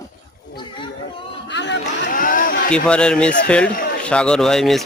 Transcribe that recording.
কিপারের misfield, সাগর ভাই miss.